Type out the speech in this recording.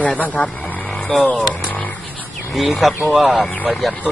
ไงบ้างครับ ก็ ดีครับเพราะว่าประหยัดต้น